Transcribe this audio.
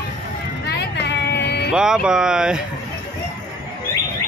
Bye bye. Bye bye.